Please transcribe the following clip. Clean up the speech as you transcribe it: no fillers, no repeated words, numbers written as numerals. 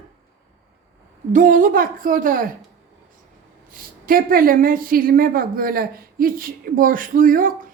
Dolu bak o da. Tepeleme, silme bak böyle. Hiç boşluğu yok.